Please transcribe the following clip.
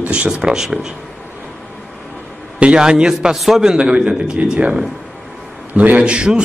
Ты сейчас спрашиваешь. Я не способен говорить на такие темы. Но я чувствую,